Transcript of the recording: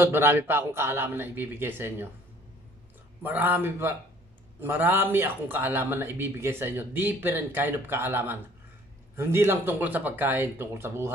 Marami pa akong kaalaman na ibibigay sa inyo. Marami akong kaalaman na ibibigay sa inyo. Different kind of kaalaman. Hindi lang tungkol sa pagkain, tungkol sa buhay.